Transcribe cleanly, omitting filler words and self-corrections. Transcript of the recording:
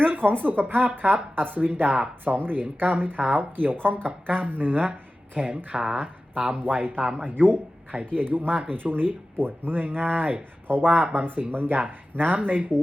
เรื่องของสุขภาพครับ อัศวินดาบ2เหรียญ9ไม้เท้าเกี่ยวข้องกับกล้ามเนื้อ แขนขาตามวัยตามอายุ ใครที่อายุมากในช่วงนี้ปวดเมื่อยง่าย เพราะว่าบางสิ่งบางอย่างน้ำในหู